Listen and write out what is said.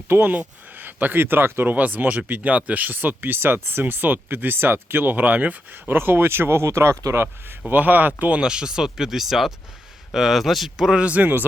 Тону. Такий трактор у вас зможе підняти 650-750 кілограмів, враховуючи вагу трактора. Вага тона 650. Значить, про резину.